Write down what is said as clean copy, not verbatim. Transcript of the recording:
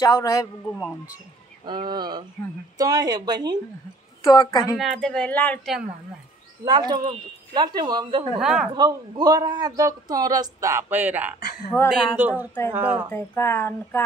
चाउर है गुमान छै। तो हे बहिन? तो कहीं। हमे देबै लालटेन में। लालटेन, लालटेन में देबहो? हाँ। घोड़ा दौगतौ रस्ता पैरा। घोड़ा दिन दौड़तै दौड़तै कान।